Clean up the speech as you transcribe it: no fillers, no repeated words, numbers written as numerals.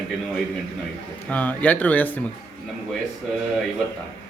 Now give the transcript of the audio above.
ಗಂಟೆನೂ 5 ಗಂಟೆನೂ ಆಗಿತ್ತು. ಹಾಂ, ಎಷ್ಟು ವಯಸ್ಸು ನಿಮಗೆ? ನಮ್ಗೆ ವಯಸ್ಸು 56.